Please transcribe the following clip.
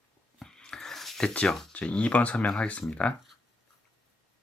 됐죠? 2번 설명하겠습니다.